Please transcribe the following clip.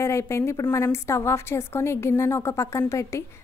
అయిపోయింది. ఇప్పుడు మనం స్టవ్ ఆఫ్ చేసుకొని ఈ గిన్నెను ఒక పక్కన పెట్టి